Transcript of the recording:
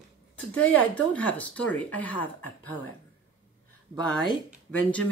Today I don't have a story, I have a poem by Benjamin.